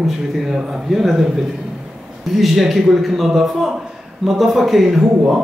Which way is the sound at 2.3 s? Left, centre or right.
Centre.